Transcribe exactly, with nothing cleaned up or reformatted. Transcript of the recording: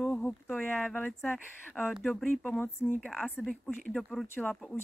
Hub to je velice dobrý pomocník a asi bych už i doporučila použít.